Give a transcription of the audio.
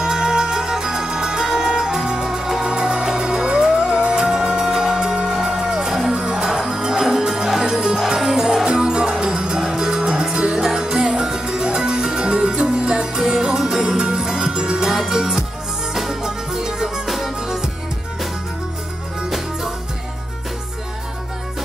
Contre la mer, le dos plaqué au mur, la détresse en présence de nos ennemis, les tempêtes s'abattent.